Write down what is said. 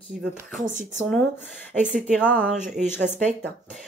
veut pas qu'on cite son nom, etc. Hein, et je respecte.